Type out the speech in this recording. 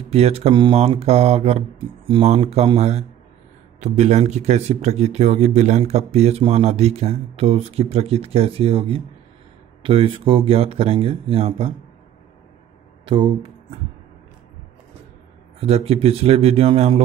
PH का मान का अगर मान कम है तो विलयन की कैसी प्रकृति होगी, विलयन का पीएच मान अधिक है तो उसकी प्रकृति कैसी होगी, तो इसको ज्ञात करेंगे यहाँ पर। तो जबकि पिछले वीडियो में हम लोग।